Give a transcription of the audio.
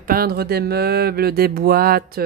Peindre des meubles, des boîtes.